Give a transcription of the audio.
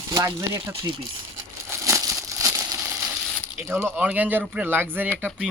Luxury একটা three piece. এটা হলো অর্গ্যানজার উপরে লাক্সারি একটা।